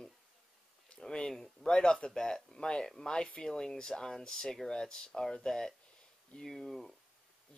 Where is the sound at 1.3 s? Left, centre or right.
Centre.